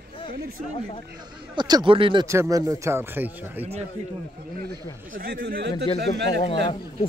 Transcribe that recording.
وتقول لنا الثمن تاع الخيط حيت. الزيتون. ديال القمح.